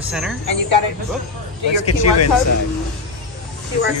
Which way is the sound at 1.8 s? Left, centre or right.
Left.